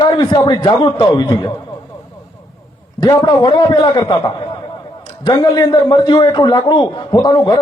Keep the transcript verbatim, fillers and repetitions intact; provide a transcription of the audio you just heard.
વિશે આપણી જાગૃતતા હોવી જોઈએ. જે આપણા વડવા પહેલા કરતા હતા, જંગલની અંદર મરજી હોય એટલું લાકડું પોતાનું ઘર.